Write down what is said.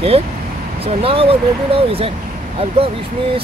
Okay, so now what we're going to do now is that I've got with me